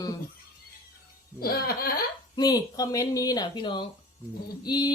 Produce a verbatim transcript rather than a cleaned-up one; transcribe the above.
นี่คอมเมนต์นี้นะพี่น้อง อี